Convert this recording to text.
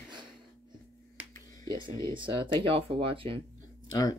Yes, indeed. So thank y'all for watching. All right.